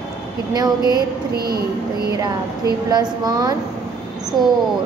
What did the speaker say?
कितने हो गए? 3। तो ये रहा 3 + 1 4।